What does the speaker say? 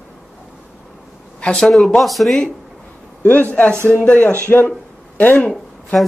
Həsən-ül Basri öz əsrində yaşayan ən